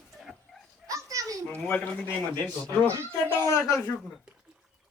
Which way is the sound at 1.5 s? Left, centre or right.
Centre.